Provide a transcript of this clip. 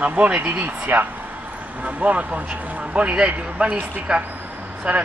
Una buona edilizia, una buona idea di urbanistica sarebbe.